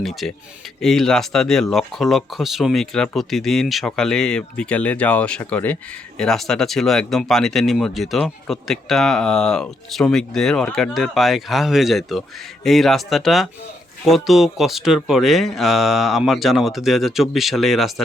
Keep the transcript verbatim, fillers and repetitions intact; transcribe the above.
নিচে। এই রাস্তা দিয়ে লক্ষ লক্ষ শ্রমিকরা প্রতিদিন সকালে বিকালে যাওয়া আসা করে। এই রাস্তাটা ছিল একদম পানিতে নিমজ্জিত। প্রত্যেকটা শ্রমিকদের, ওয়ার্কারদের পায়ে ঘা হয়ে যেত। এই রাস্তাটা কত কষ্টের পরে, আমার জানা মতে দুই হাজার চব্বিশ সালে এই রাস্তা।